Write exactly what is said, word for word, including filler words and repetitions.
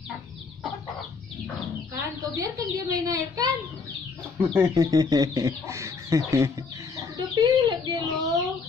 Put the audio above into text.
Kan, kau biarkan dia main air kan? Udah pilek dia loh.